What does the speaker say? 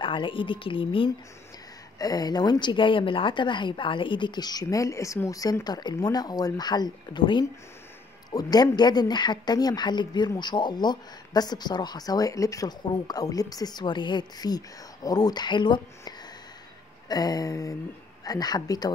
على إيدك اليمين. لو انت جاية من العتبة هيبقى على إيدك الشمال، اسمه سنتر المنى. هو المحل دورين قدام جاد الناحية التانية، محل كبير ما شاء الله. بس بصراحة سواء لبس الخروج أو لبس السواريهات فيه عروض حلوة. أنا حبيت.